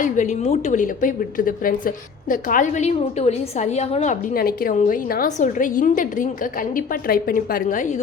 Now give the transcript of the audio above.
வலி மூட்டு வலியில் போய் விட்டுருது ஃப்ரெண்ட்ஸ். இந்த கால் வலி மூட்டு வலியும் சரியாகணும் அப்படின்னு நினைக்கிறவங்க நான் சொல்கிற இந்த ட்ரிங்கை கண்டிப்பாக ட்ரை பண்ணி பாருங்கள். இது.